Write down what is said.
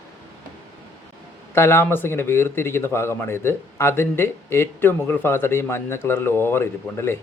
Thalamus ഇങ്ങനെ വീർത്തിരിക്കുന്ന ഭാഗമാണിത്. അതിൻ്റെ ഏറ്റവും മുകൾ ഭാഗത്തായിട്ട് ഈ മഞ്ഞ കളറിൽ ഓവർ ഇരിപ്പുണ്ട് അല്ലേ.